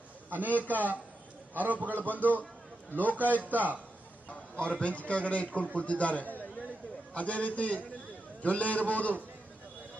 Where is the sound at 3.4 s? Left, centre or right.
Right.